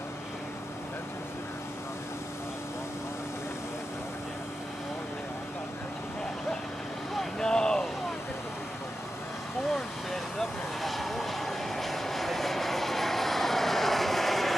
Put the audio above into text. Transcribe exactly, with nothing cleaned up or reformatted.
That's considered. Oh yeah, I got No. Corn's bad enough when they have corn.